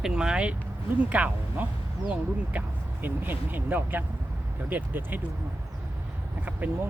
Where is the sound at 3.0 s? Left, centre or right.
Right.